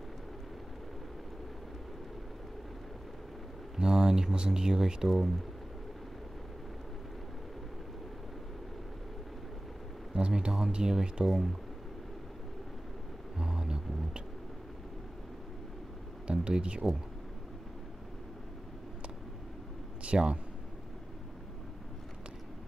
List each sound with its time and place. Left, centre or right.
3.7 s speech: centre
10.1 s speech: right
11.2 s speech: centre
13.4 s vehicle: centre
16.3 s speech: right
20.0 s speech: right